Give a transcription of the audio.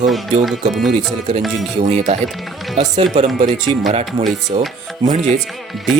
उद्योग कबनूर इचलकरंजी घेऊन येत आहेत अस्सल परंपरेची मराठमोळी चव, म्हणजेच.